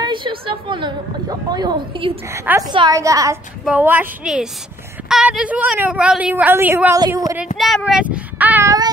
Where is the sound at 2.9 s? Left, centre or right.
Right.